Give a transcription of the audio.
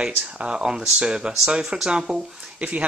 On the server. So for example, if you had